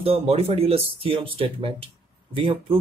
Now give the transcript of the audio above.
The modified Euler's theorem statement, we have proved.